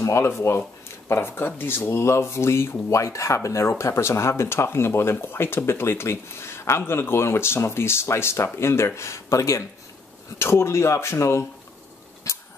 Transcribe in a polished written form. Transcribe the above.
Olive oil, but I've got these lovely white habanero peppers, and I have been talking about them quite a bit lately. I'm going to go in with some of these sliced up in there, but again, totally optional.